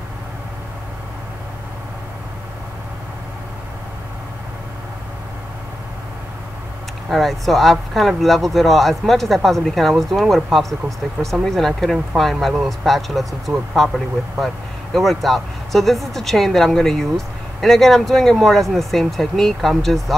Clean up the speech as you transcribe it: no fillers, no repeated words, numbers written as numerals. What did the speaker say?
Alright, so I've kind of leveled it all as much as I possibly can. I was doing it with a popsicle stick. For some reason, I couldn't find my little spatula to do it properly with, but it worked out. So this is the chain that I'm going to use. And again, I'm doing it more or less in the same technique. I'm just